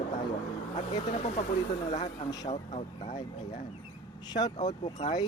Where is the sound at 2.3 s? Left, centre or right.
Centre.